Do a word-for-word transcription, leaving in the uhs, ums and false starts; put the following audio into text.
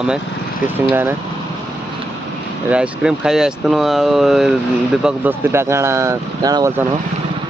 ଆମେ କେସିଙ୍ଗାନେ ଆଇସ୍କ୍ରିମ୍ ଖାଇ ଆସିଥିନୁ। ଆଉ ଦୀପକ ଦୋସ୍ତିଟା କାଣା କାଣା ବୋଲଛନ୍ ହୋ?